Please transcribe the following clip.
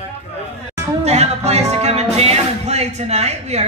To have a place to come and jam and play tonight. We are.